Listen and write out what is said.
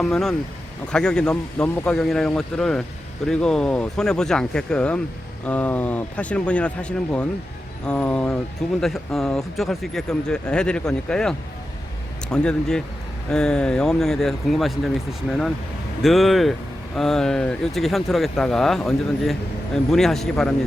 하면은 가격이 넘버 가격이나 이런 것들을 그리고 손해 보지 않게끔 파시는 분이나 사시는 분 두 분 다 흡족할 수 있게끔 이제 해드릴 거니까요. 언제든지 영업용에 대해서 궁금하신 점이 있으시면은 늘 이쪽에 현트럭에다가 언제든지 문의하시기 바랍니다.